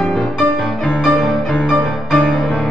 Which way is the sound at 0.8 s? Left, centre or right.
Left.